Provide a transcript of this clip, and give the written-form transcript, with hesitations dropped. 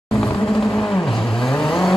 (no speech)